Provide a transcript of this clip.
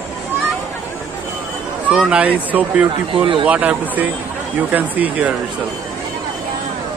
So nice, so beautiful. What I have to say, you can see here itself.